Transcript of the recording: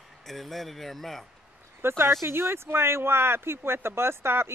And it landed in her mouth. But sir, can you explain why people at the bus stop,